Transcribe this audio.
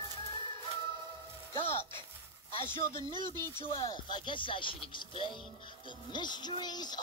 Doc, as you're the newbie to Earth, I guess I should explain the mysteries.